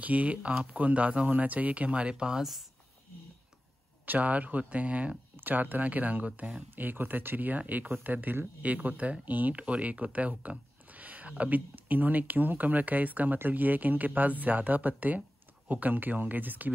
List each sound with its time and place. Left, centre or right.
0.0 s speech: right; by 2.6 s centre
4.0 s speech: right